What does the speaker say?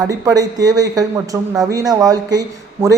அடிப்படை தேவைகள் மற்றும் நவீன வாழ்க்கை முறை.